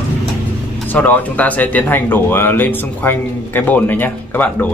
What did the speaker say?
Sau đó chúng ta sẽ tiến hành đổ lên xung quanh cái bồn này nhé. Các bạn đổ.